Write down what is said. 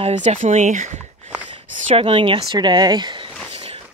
I was definitely struggling yesterday.